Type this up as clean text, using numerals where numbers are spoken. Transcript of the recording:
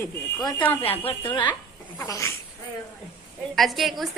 আজকে 21।